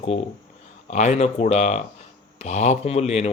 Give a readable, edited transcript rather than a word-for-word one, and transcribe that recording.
ఆయన కూడా పాపము లేని.